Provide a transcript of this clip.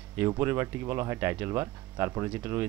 এই উপরের বারটিকে বলা হয় টাইটেল বার। তারপরে যেটা রয়েছে।